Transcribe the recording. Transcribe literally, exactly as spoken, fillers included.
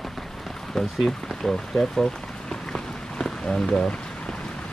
You can see, so careful. And uh,